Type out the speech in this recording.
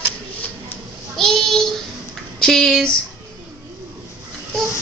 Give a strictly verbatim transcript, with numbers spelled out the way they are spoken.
Cheese.